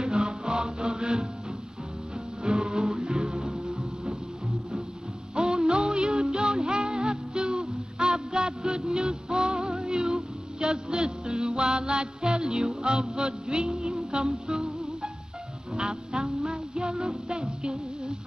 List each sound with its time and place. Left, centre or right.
0.0 s music: centre
2.4 s music: right
3.3 s music: centre
5.3 s music: centre
13.7 s music: centre
16.9 s music: centre
17.3 s music: centre